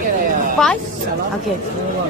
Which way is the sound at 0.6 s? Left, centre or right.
Centre.